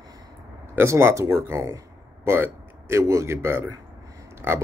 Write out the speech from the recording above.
That's a lot to work on, but it will get better. I